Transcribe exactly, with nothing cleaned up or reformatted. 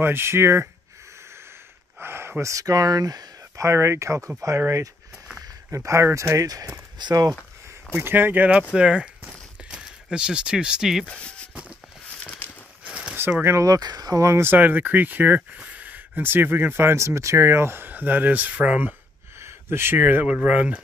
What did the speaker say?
Wide shear with skarn, pyrite, chalcopyrite, and pyrrhotite. So we can't get up there. It's just too steep. So we're gonna look along the side of the creek here and see if we can find some material that is from the shear that would run.